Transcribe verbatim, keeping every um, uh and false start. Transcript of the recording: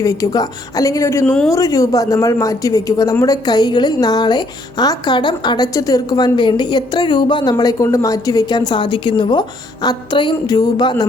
വെക്കുക, അല്ലെങ്കിൽ ഒരു നൂറ് രൂപ നമ്മൾ മാറ്റി വെക്കുക. നമ്മുടെ കൈകളിൽ നാളെ ആ കടം അടച്ചു തീർക്കുവാൻ വേണ്ടി എത്ര രൂപ നമ്മളെ കൊണ്ട് മാറ്റി വയ്ക്കാൻ സാധിക്കുന്നുവോ അത്രയും രൂപ.